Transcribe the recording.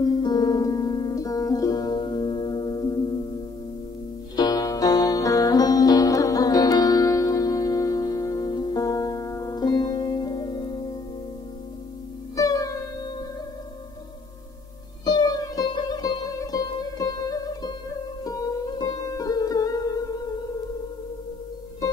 (no speech)